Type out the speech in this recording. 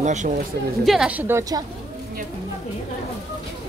Нашего. Где наша доча? Нет.